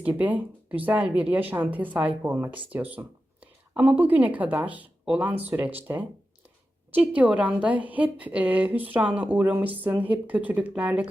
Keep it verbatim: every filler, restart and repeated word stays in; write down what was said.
Gibi güzel bir yaşantıya sahip olmak istiyorsun. Ama bugüne kadar olan süreçte ciddi oranda hep e, hüsrana uğramışsın, hep kötülüklerle.